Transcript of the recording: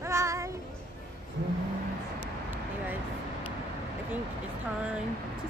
Bye bye. Hey guys, I think it's time to